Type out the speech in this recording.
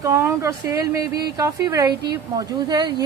Discount और cell में भी काफ़ी वैरायटी मौजूद है। ये।